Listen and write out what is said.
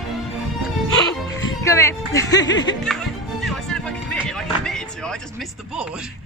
Come here. Dude, I said if I committed, I committed to. I just missed the board.